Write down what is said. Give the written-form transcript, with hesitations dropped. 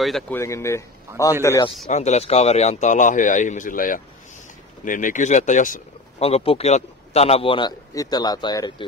Itse kuitenkin niin antelias kaveri antaa lahjoja ihmisille ja niin kysy, että onko pukilla tänä vuonna itsellä jotain.